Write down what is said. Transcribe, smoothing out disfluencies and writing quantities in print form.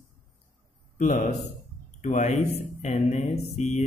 Plus twice NaCl.